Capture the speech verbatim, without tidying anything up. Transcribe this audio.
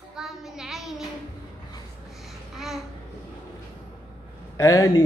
من عين. آني.